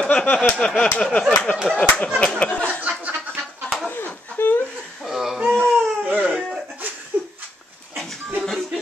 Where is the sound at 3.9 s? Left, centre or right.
Left.